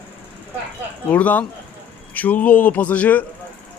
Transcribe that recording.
Buradan Çulluoğlu Pasajı.